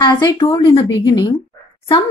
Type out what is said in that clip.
As I told in the beginning, some